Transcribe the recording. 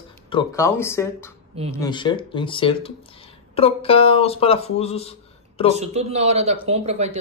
Trocar o inserto, o inserto, trocar os parafusos. Isso tudo na hora da compra vai ter.